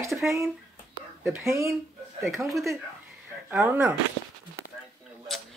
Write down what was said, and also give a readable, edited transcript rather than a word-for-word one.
The pain? The pain that comes with it? I don't know.